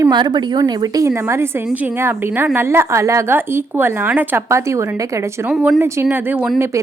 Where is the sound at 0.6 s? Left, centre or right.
Right.